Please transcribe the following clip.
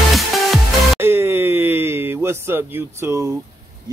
Hey, what's up, YouTube?